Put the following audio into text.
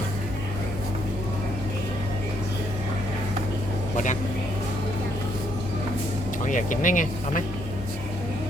หมดยัง ของอยากกินได้ไง เอาไหม